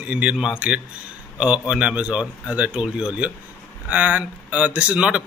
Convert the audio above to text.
Indian market on Amazon, as I told you earlier. And this is not a